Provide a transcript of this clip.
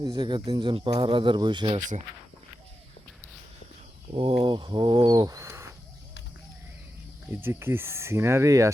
এই জায়গায় তিনজন পাহারাদার বসে আছে। ও হো, এই যে কি সিনারি।